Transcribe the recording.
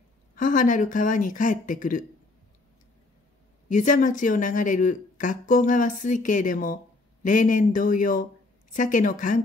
母なる川に帰ってくる。遊佐町を流れる学校川水系でも例年同様、鮭の乾